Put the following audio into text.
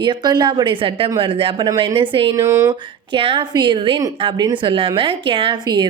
இக்லாபுடைய சட்டம் வருது. அப்போ நம்ம என்ன செய்யணும்? கேஃபிரின் அப்படின்னு சொல்லாமல் கேஃபிர்.